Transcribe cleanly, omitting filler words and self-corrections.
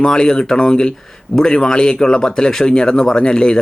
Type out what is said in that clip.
മാളിക കിട്ടണമെങ്കിൽ ഇവിടെ ഒരു മാളികയ്ക്കുള്ള 10 ലക്ഷം ഇഞ്ഞിടന്ന് പറഞ്ഞല്ലേ.